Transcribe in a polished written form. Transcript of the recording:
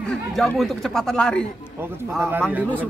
Jamu untuk kecepatan lari. Oh, kecepatan lari. Mang Dilu.